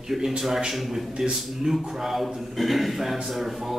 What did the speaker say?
Your interaction with this new crowd, the new fans that are following.